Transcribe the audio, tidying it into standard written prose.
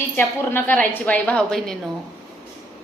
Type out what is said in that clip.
इच्छा पूर्ण करायची बाई भाऊ बहिणीनो.